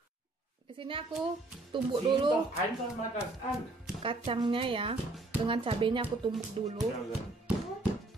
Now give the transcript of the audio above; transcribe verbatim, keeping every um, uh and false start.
Di sini aku tumbuk dulu Zieh doch einfach mal das an. Kacangnya ya. Dengan cabenya aku tumbuk dulu. Ja, dann.